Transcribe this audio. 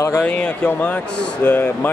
Fala galerinha, aqui é o Max,